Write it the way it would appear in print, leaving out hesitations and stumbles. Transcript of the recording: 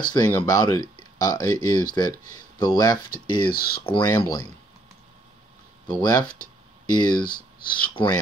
Best thing about it is that the left is scrambling. The left is scrambling.